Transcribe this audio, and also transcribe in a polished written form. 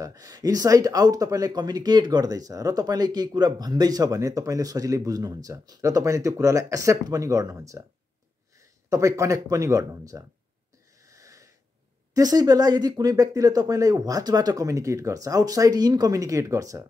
Inside out तपाईँलाई communicate गर्दैछ र तपाईँलाई केही कुरा भन्दैछ भने तपाईँले सजिलै बुझ्नुहुन्छ र तपाईँले त्यो कुरालाई एक्सेप्ट पनि गर्नुहुन्छ, तपाईँ कनेक्ट पनि गर्नुहुन्छ। त्यसै बेला यदि कुनै व्यक्तिले तपाईँलाई वाटबाट कम्युनिकेट गर्छ, outside in communicate गर्छ।